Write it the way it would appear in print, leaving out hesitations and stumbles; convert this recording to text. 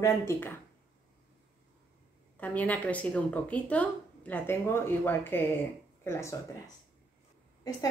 Aurantica. También ha crecido un poquito, la tengo igual que las otras. Esta